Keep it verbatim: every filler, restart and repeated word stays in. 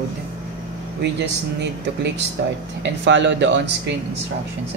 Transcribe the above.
We just need to click start and follow the on-screen instructions.